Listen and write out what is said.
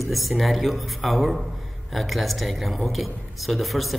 The scenario of our class diagram. Okay, so the first of